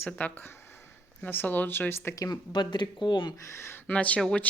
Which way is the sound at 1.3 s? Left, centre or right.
Left.